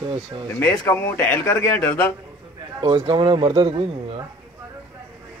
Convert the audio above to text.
اچھا۔ تے میں اس کموں ڈھیل کر گیا، ڈردا۔ او اس کم نال مردا تو کوئی نہیں ہوا۔